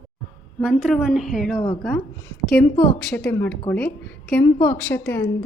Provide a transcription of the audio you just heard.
ಮಂತ್ರವನ್ನು ಹೇಳೋವಾಗ ಕೆಂಪು ಅಕ್ಷತೆ ಮಾಡ್ಕೊಳ್ಳಿ. ಕೆಂಪು ಅಕ್ಷತೆ ಅಂದರೆ.